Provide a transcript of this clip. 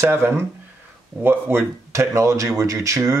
7, what technology would you choose?